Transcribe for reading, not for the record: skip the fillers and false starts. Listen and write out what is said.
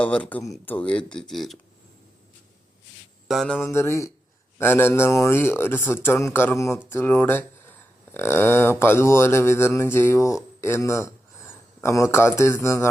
എല്ലാവർക്കും തുക എത്തിച്ചേരും. പ്രധാനമന്ത്രി നരേന്ദ്രമോദി ഒരു സ്വിച്ച് ഓൺ കർമ്മത്തിലൂടെ പതിവുപോലെ വിതരണം ചെയ്യുമോ എന്ന് നമ്മൾ കാത്തിരുന്ന്.